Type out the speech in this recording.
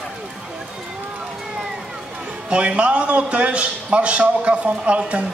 Pojmano też marszałka von Alten.